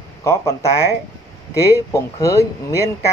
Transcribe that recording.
ក៏ប៉ុន្តែគេពុំឃើញមានការ។